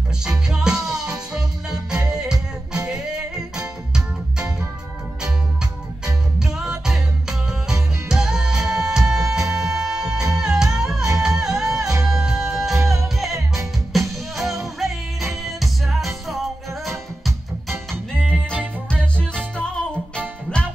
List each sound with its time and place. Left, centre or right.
0.5 s music: centre
6.4 s music: centre
17.6 s music: right
19.1 s music: centre